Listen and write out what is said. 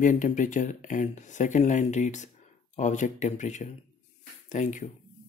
Ambient temperature and second line reads object temperature. Thank you.